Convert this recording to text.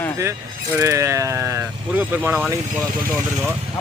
ஒரு முருகப்பெருமானை வணங்கிட்டு போகலாம்னு சொல்லிட்டு வந்திருக்கோம்.